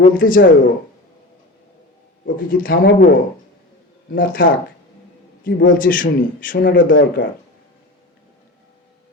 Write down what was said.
বলতে চায় ও? ওকে কি থামাবো? না থাক, কি বলছে শুনি, শোনাটা দরকার।